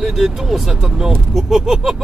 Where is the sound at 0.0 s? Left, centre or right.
Centre.